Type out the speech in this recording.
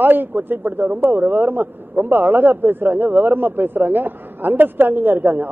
தாயை கொச்சைப்படுத்த ரொம்ப ஒரு விவரமா, ரொம்ப அழகா பேசுறாங்க, விவரமா பேசுறாங்க, அண்டர்ஸ்டாண்டிங்கா இருக்காங்க.